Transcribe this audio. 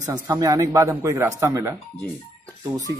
संस्था में आने के बाद हमको एक रास्ता मिला। जी। तो उसी।